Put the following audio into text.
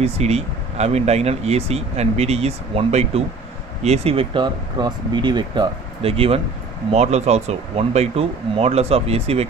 ABCD having diagonal AC and BD is 1 by 2. AC vector cross BD vector, the given modulus also 1 by 2 modulus of AC vector.